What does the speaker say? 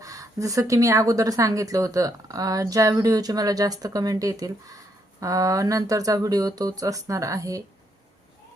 जसं की मी अगोदर सांगितलं होतं, ज्या व्हिडिओची मला जास्त कमेंट येतील, नंतरचा व्हिडिओ तोच असणार आहे.